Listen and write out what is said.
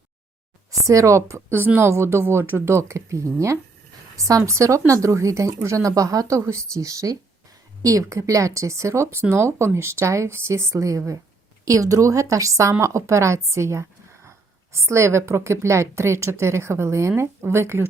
Сироп знову доводжу до кипіння. Сам сироп на другий день уже набагато густіший. І в киплячий сироп знову поміщаю всі сливи. І вдруге та ж сама операція. Сливи прокиплять 3-4 хвилини, виключаю.